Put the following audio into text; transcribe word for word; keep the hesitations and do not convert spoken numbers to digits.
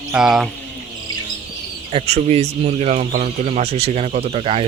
একশো পিস মুরগি লালন পালন করলে মাসিক সেখানে কত টাকা আয়।